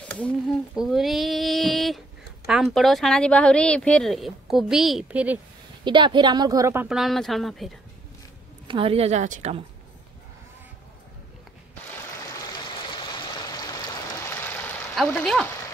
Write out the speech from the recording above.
ପୁରୀ ପାମ୍ପଡ଼ ଛାଣା ଯିବା ଆହୁରି, ଫିର୍ କୋବି, ଫିର୍ ଇଟା, ଫିର୍ ଆମର୍ ଘର ପାମ୍ପଡ଼ ଆଣମା ଛାଣମା ଫିର୍। ଆହୁରି ଯା ଯା ଅଛି କାମ। ଆଉ ଗୋଟେ ଦିଅ।